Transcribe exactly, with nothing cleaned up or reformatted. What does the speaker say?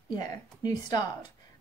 yeah, new start.